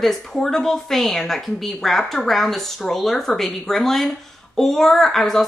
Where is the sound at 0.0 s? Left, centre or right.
Centre.